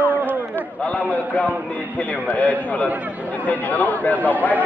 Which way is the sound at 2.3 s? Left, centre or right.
Left.